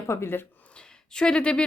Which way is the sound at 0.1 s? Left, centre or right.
Left.